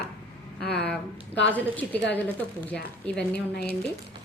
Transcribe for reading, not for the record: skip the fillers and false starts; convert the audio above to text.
గాజులు, చిట్టి గాజులతో పూజ, ఇవన్నీ ఉన్నాయండి.